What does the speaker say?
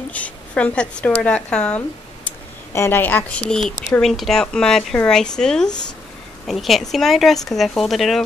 From petstore.com, and I actually printed out my prices, and you can't see my address because I folded it over.